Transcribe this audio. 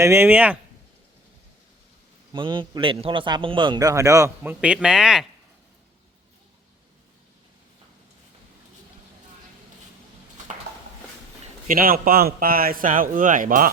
เวีย เวีย มึงเล่นโทรศัพท์มึงเบิ่งเด้อหะเด้อ มึงปิดแม่ พี่น้องป้องปายสาวเอื้อยบ่